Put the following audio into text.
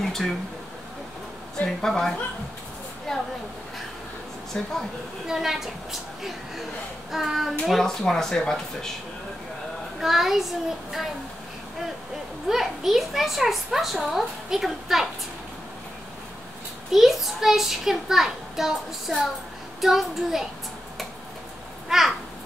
YouTube. Say bye-bye. No, no. Say bye. No, not yet. What else do you want to say about the fish? Guys, these fish are special. They can fight. These fish can fight. Don't do it. Ah.